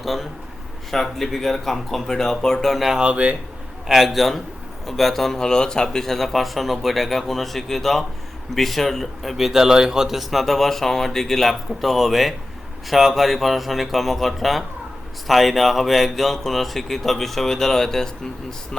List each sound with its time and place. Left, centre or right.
0.0 s a man's voice: centre
3.0 s speech: right
3.8 s speech: centre